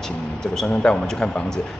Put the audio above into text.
请这个酸酸带我们去看房子。